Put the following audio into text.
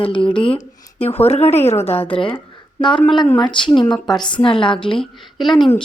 ಇಡಿ. ನೀವು ಹೊರಗಡೆ ಇರೋದಾದರೆ ನಾರ್ಮಲಾಗಿ ಮಡಚಿ ನಿಮ್ಮ ಪರ್ಸ್ನಲ್ಲಾಗಲಿ ಇಲ್ಲ ನಿಮ್ಮ.